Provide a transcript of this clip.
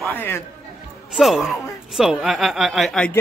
My hand. So I.